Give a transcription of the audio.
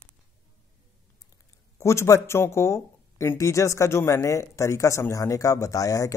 कुछ बच्चों को इंटीजर्स का जो मैंने तरीका समझाने का बताया है।